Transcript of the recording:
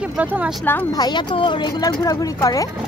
প্রথম আসলাম, ভাইয়া তো রেগুলার ঘোরাঘুরি করে।